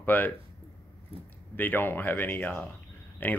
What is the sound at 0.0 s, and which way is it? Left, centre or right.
Speech, left.